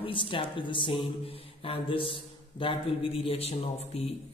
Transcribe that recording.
Every step is the same, and that will be the reaction of the